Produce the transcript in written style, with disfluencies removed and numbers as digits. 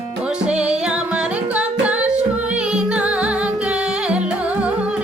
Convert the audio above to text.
ও সে আমার কথা শুই না গেল।